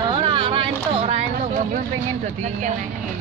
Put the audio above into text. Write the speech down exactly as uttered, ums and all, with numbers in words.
Ora, ora entuk, ora entuk. Gue pengen dadi ngene.